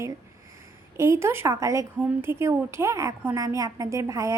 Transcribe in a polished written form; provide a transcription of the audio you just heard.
এই তো সকালে ঘুম থেকে উঠে এখন আমি আপনাদের ভাইয়া।